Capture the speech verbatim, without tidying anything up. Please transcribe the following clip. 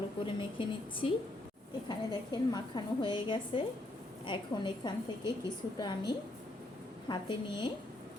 করে মেখে নিচ্ছি। এখানে দেখেন মাখানো হয়ে গেছে। এখন এখান থেকে কিছুটা আমি হাতে নিয়ে।